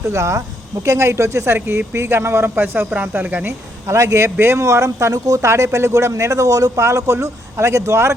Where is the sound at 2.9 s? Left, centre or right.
Right.